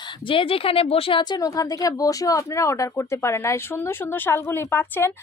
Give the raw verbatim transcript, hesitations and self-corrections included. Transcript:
যে যেখানে বসে আছেন ওখান থেকে বসেও আপনারা অর্ডার করতে পারেন। আর সুন্দর সুন্দর শালগুলি পাচ্ছেন।